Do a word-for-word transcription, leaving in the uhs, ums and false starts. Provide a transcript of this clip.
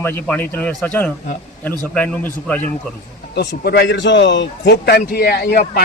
જે પાણી વિતરણ વ્યવસ્થા છે ને, એનું સપ્લાયનું હું સુપરવાઇઝર હું કરું છું. તો સુપરવાઇઝર છો, ખૂબ ટાઈમથી અહીંયા.